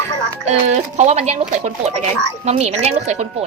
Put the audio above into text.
เออเพราะว่ามันแย่งลูกเขยคนโปรดไปไงมัมหมี่มันแย่งลูกเขยคนโปรด